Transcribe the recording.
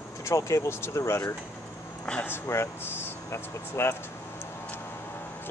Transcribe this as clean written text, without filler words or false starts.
Control cables to the rudder. That's what's left.